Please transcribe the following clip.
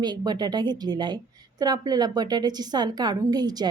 मी एक बटाटा घेतलेला आहे. तर आपल्याला बटाट्याची साल काढून घ्यायची आहे.